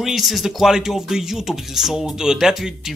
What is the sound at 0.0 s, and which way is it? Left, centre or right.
Speech, centre.